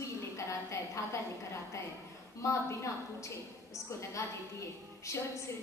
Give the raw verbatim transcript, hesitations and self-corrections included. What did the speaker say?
लेकर आता है, धागा लेकर आता है। माँ बिना पूछे उसको लगा देती है, शर्ट सिल।